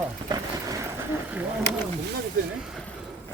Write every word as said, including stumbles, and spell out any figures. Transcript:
겁나게 세네.